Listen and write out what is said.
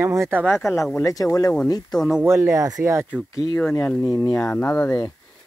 Esta vaca, la leche huele bonito, no huele así a chuquillo ni a nada de.